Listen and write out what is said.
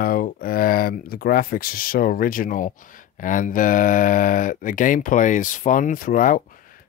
The graphics are so original, and the gameplay is fun throughout.